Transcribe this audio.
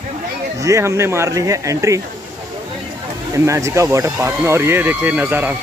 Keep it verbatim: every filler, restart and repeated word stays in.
ये हमने मार ली है entry Imagica water park में और ये देखिए नज़ारा।